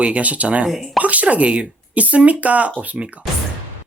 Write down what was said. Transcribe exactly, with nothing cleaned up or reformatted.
얘기하셨잖아요. 네. 확실하게 얘기해요. 있습니까? 없습니까?